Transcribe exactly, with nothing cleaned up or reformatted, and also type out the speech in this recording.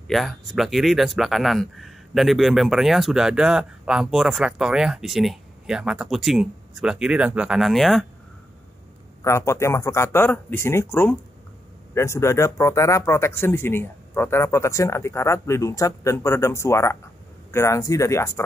Ya, sebelah kiri dan sebelah kanan. Dan di bagian bumpernya sudah ada lampu reflektornya di sini ya, mata kucing sebelah kiri dan sebelah kanannya. Knalpotnya muffler cutter di sini chrome, dan sudah ada Protera Protection di sini ya. Protera Protection anti karat, pelindung cat dan peredam suara. Garansi dari Astra.